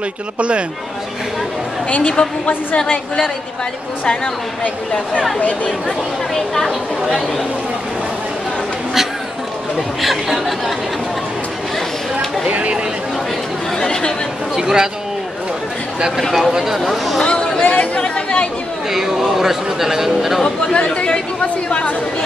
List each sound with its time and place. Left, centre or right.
0.4 s speech: right
2.0 s speech: left
5.7 s speech: centre
10.0 s speech: centre
12.4 s speech: right
13.7 s speech: centre
14.5 s speech: centre
16.3 s speech: centre
17.2 s a sound: left
17.6 s speech: left
18.9 s speech: centre
20.4 s speech: left